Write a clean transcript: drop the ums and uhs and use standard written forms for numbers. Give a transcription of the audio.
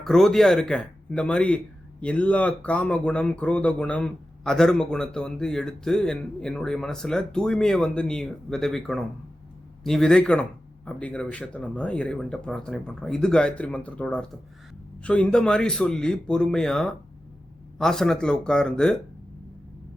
குரோதியாக இருக்கேன். இந்த மாதிரி எல்லா காம குணம், குரோத குணம், அதர்ம குணத்தை வந்து எடுத்து என்னுடைய மனசில் தூய்மையை வந்து நீ விதவிக்கணும், நீ விதைக்கணும் அப்படிங்கிற விஷயத்த நம்ம இறைவன்ட்ட பிரார்த்தனை பண்ணுறோம். இது காயத்ரி மந்திரத்தோட அர்த்தம். ஸோ இந்த மாதிரி சொல்லி பொறுமையாக ஆசனத்தில் உட்கார்ந்து.